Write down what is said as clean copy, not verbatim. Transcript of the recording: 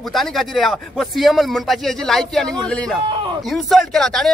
भुतानी खातीर ह्या हो सीएम म्हणपाची हेजी लायकी आनी उरलेली ना. इन्सल्ट केला ताणें.